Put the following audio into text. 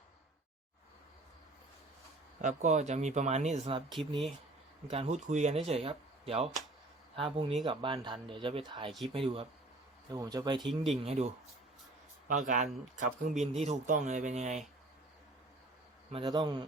ครับก็จะมีประมาณนี้สำหรับคลิปนี้เป็นการพูดคุยกันเฉยๆครับ เดี๋ยว ถ้าพรุ่งนี้กลับบ้านทัน เดี๋ยวจะไปถ่ายคลิปให้ดูครับ เดี๋ยวผมจะไปทิ้งดิ่งให้ดู ว่าการขับเครื่องบินที่ถูกต้องเลยเป็นยังไง มันจะต้อง